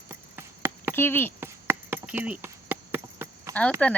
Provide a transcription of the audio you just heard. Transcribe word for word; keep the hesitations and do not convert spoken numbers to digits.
ಕಿವಿ. ಕಿವಿ. ಹೌದಾನೆ.